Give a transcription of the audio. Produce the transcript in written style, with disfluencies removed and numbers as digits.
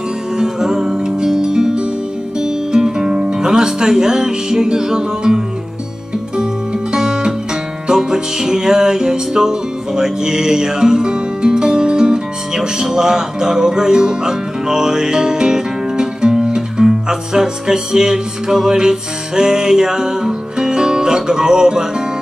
Но настоящей женой, то подчиняясь, то владея, с ним шла дорогою одной. От царско-сельского лицея до гроба.